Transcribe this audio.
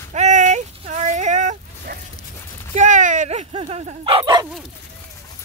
Hey, how are you? Good.